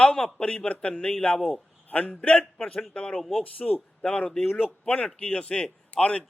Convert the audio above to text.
પરિવર્તન નહીં લાવો, 100% તમારો મોક્ષ શું, તમારો દેવલોક પણ અટકી જશે. અને